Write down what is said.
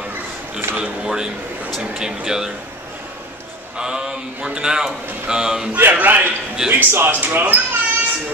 It was really rewarding. Our team came together. Working out. Yeah, right. Weak sauce, bro.